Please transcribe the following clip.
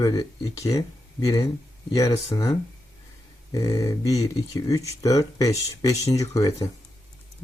Bölü 2 1'in yarısının 1, 2, 3, 4, 5. 5. kuvveti.